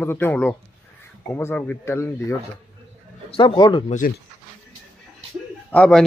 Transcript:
པ་ཚོ་སྟོན་འོ་ལོ། དགོན་པ་གསར་པ་གི་ཊེ་ལེན་ཊི་འདི་ཡོད་ད། སབ་གོ་ལོ་མ་བྱིན། ཨ་བ་ནི།